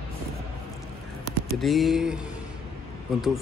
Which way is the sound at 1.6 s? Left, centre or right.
Centre.